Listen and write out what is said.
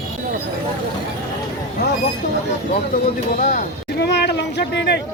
বক্তব্য দিব না। মামা, একটা লং শট নেই।